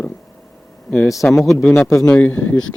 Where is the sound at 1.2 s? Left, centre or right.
Centre.